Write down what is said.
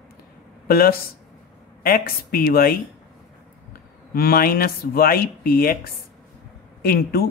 plus x py minus y px into